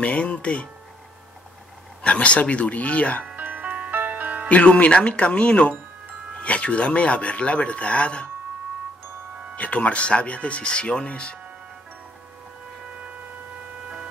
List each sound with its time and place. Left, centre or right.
0.0 s speech: left
2.0 s speech: left
3.3 s music: right
4.5 s speech: left
9.6 s speech: left